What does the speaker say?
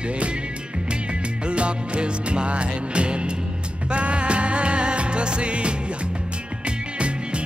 Locked his mind in fantasy.